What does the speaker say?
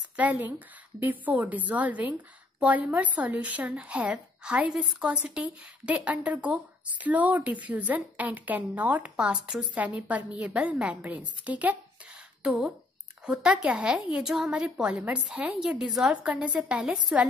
Swelling before dissolving. Polymer solution have high viscosity, they undergo slow diffusion and cannot pass through semi permeable membranes. ठीक है, तो होता क्या है, ये जो हमारे पॉलीमर्स हैं ये डिसॉल्व करने से पहले स्वेल